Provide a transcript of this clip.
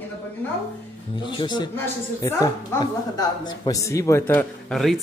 Напоминал, Ничего себе. Наши сердца вам благодарны. Спасибо, это рыцарь.